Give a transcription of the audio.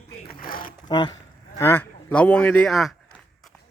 อ่ะ อ่ะเราวงดีๆอ่ะ